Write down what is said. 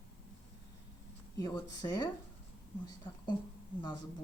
І оце, ось так, о, у нас.